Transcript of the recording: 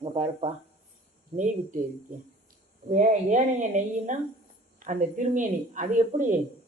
இங்கே பாருப்பா, நெய் விட்டு இருக்கேன். ஏனைய நெய்னா அந்த திருமேனி அது எப்படி?